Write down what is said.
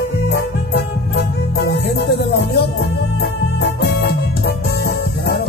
La gente de la Unión. Claro.